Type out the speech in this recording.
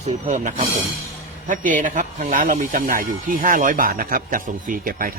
ซื้อเพิ่มนะครับผม ถ้าเกนะครับทางร้านเรามีจำหน่ายอยู่ที่ 500 บาทนะครับจัดส่งฟรีเก็บปลายทาง